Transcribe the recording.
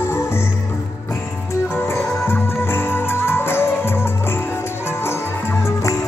(no speech)